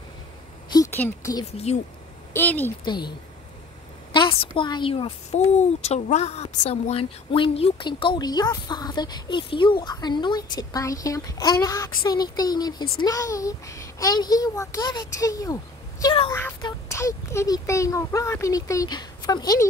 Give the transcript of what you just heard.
He can give you anything. That's why you're a fool to rob someone when you can go to your Father if you are anointed by him and ask anything in his name, and he will give it to you. You don't have to take anything or rob anything from anyone.